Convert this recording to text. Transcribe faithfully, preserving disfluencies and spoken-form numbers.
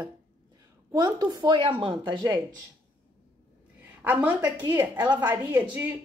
Quanto foi a manta, gente? A manta aqui, ela varia de